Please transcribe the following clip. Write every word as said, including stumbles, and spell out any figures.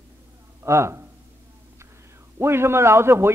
啊，为什么老是回？